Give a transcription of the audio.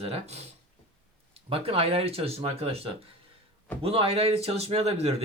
Bakın ayrı ayrı çalıştım arkadaşlar. Bunu ayrı ayrı çalışmaya da bilirdik.